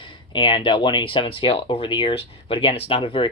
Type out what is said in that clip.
and 187 scale over the years. But again, it's not a very